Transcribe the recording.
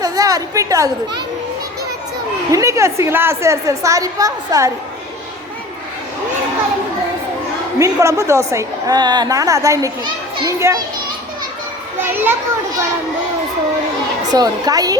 Repeat ஆகுது. இன்னைக்கு வச்சிங்களா? சரி சரி, சாரிப்பா, சாரி. மீன் குழம்பு தோசை. நானும் அதான் இன்னைக்கு. நீங்கள்? வெள்ளைப்பூடு குழம்பு சோறு. சோறு. காய்.